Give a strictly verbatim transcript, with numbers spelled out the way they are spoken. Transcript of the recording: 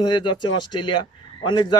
হয়ে যাচ্ছে অস্ট্রেলিয়া। অনেক।